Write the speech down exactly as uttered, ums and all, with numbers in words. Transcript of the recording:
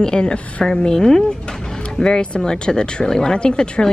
And firming. Very similar to the Truly one. I think the Truly